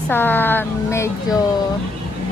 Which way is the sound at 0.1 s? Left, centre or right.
Centre.